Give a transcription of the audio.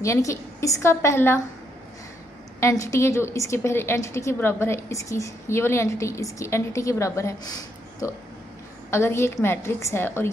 यानी कि इसका पहला एंटिटी है जो इसके पहले एंटिटी के बराबर है, इसकी ये वाली एंटिटी इसकी एंटिटी के बराबर है। तो अगर ये एक मैट्रिक्स है और।